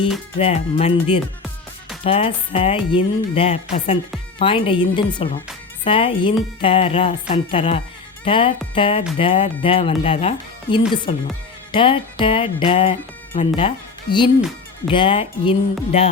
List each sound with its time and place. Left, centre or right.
0.3 s a woman's voice: left